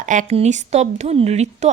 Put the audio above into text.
এক নিস্তব্ধ নৃত্য।